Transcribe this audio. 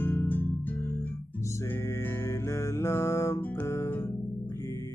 C'est la lampe qui.